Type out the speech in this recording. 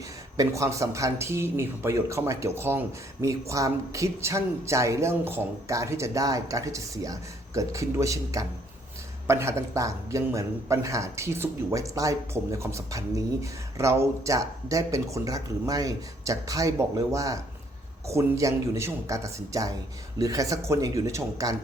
เป็นความสัมพันธ์ที่มีผลประโยชน์เข้ามาเกี่ยวข้อง มีความคิดชั่งใจเรื่องของการที่จะได้การที่จะเสียเกิดขึ้นด้วยเช่นกัน ปัญหาต่างๆ ยังเหมือนปัญหาที่ซุกอยู่ไว้ใต้ผมในความสัมพันธ์นี้ เราจะได้เป็นคนรักหรือไม่ จากไพ่บอกเลยว่า คุณยังอยู่ในช่วงของการตัดสินใจ หรือใครสักคนยังอยู่ในช่วงของการ